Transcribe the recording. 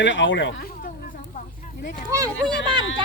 แล้วเอาแล้ว ผู้ใหญ่บ้าน